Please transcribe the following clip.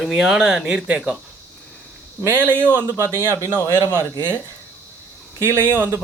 அருமையான நீர்த்தேக்கம். மேலேயும் வந்து பார்த்தீங்க அப்படின்னா உயரமாக இருக்குது, கீழேயும் வந்து.